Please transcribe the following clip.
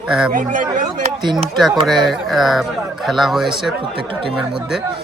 তিনটা করে খেলা হয়েছে প্রত্যেকটা টিমের মধ্যে।